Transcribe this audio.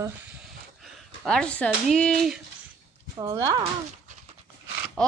Арсамий.